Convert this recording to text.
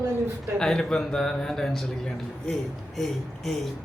അതിനിപ്പോ എന്താ, ഞാൻ ഡാൻസ് കളിക്കാണ്ടില്ല. ഏയ് ഏയ് ഏയ്.